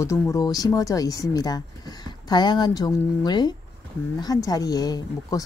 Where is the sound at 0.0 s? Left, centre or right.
Centre.